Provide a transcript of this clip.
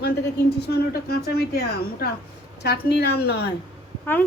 ওখান থেকে কিনছিস মানে ওটা কাঁচা মেটে আম, ওটা চাটনির আম নয়। আমি।